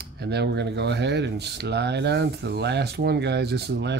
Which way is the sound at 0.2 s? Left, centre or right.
Right.